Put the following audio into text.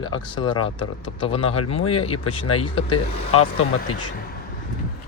Акселератор. Тобто вона гальмує і починає їхати автоматично.